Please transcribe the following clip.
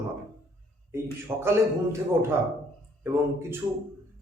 এই সকালে ঘুম থেকে ওঠা এবং কিছু